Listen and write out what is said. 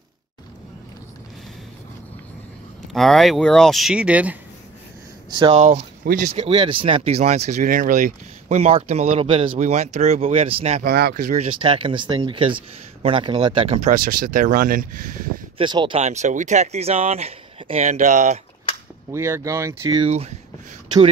All right, we're all sheeted. So we had to snap these lines because we didn't really, we marked them a little bit as we went through, but we had to snap them out because we were just tacking this thing because we're not going to let that compressor sit there running this whole time. So we tack these on, and we are going to toot.